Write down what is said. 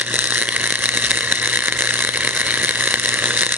(no speech)